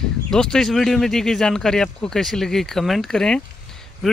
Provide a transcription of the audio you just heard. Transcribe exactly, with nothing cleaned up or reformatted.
दोस्तों, इस वीडियो में दी गई जानकारी आपको कैसी लगी कमेंट करें।